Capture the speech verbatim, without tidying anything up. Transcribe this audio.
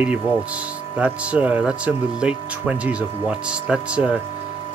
Eighty volts. That's uh, that's in the late twenties of watts. That's uh,